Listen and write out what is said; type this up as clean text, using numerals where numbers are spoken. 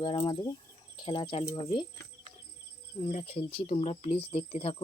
এবার আমাদের খেলা চালু হবে, আমরা খেলছি, তোমরা প্লিজ দেখতে থাকো।